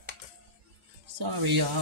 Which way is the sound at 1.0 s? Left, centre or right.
Right.